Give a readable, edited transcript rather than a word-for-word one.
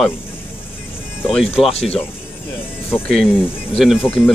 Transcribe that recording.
Got these glasses on. Yeah. Fucking was in the fucking middle.